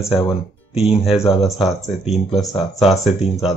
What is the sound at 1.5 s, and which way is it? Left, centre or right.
Speech, centre.